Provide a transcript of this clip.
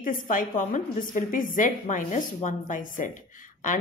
This 5 common, this will be z minus 1 by z. And